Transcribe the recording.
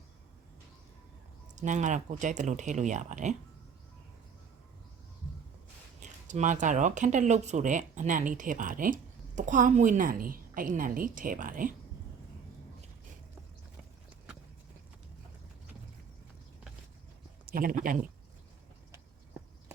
နံ့ကတော့ကိုကြိုက်တယ်လို့ထည့်လို့ရပါတယ်။ကျမကတော့ cantaloupe ဆိုတဲ့အနံ့လေးထည့်ပါတယ်။သခွားမွေးနံ့လေးအဲ့အနံ့လေးထည့်ပါတယ်။